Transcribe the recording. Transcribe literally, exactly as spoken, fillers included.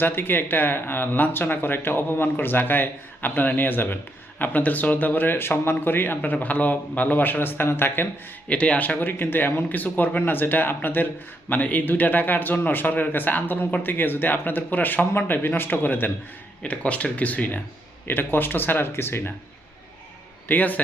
জাতিকে একটা লাঞ্ছনা করে, একটা অপমানকর জায়গায় আপনারা নিয়ে যাবেন। আপনাদের শ্রদ্ধা করে সম্মান করি, আপনারা ভালো ভালোবাসার স্থানে থাকেন, এটাই আশা করি। কিন্তু এমন কিছু করবেন না যেটা আপনাদের মানে এই দুইটা টাকার জন্য সরকারের কাছে আন্দোলন করতে গিয়ে যদি আপনাদের পুরো সম্মানটা বিনষ্ট করে দেন, এটা কষ্টের কিছুই না, এটা কষ্ট ছাড়া আর কিছুই না, ঠিক আছে?